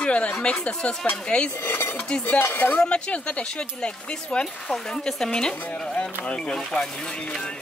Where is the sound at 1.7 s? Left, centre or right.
Left.